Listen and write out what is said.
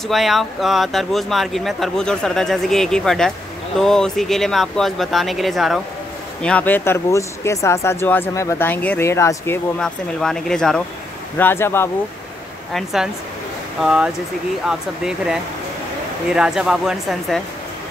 चुका है यहाँ तरबूज मार्केट में। तरबूज और सरदा जैसे कि एक ही फड है, तो उसी के लिए मैं आपको आज बताने के लिए जा रहा हूँ। यहाँ पे तरबूज के साथ साथ जो आज हमें बताएंगे रेट आज के, वो मैं आपसे मिलवाने के लिए जा रहा हूँ। राजा बाबू एंड सन्स, जैसे कि आप सब देख रहे हैं, ये राजा बाबू एंड सन्स है।